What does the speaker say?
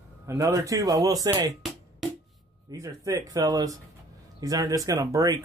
Another tube, I will say, these are thick, fellas. These aren't just going to break.